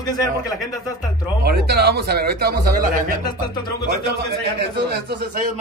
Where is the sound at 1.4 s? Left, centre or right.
Right.